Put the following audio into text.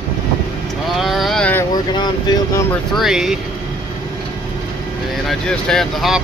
All right, working on field number 3. And I just had the hopper.